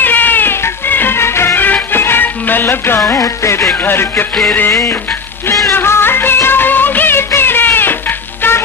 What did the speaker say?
मैं लगाऊं तेरे घर के फेरे। मैं नहाती आऊंगी तेरे।